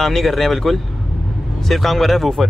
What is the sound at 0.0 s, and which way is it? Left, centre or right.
Speech, centre.